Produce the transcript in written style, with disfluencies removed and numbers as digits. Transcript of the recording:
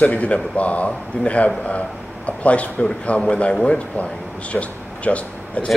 Certainly didn't have a bar, didn't have a place for people to come when they weren't playing. It was just a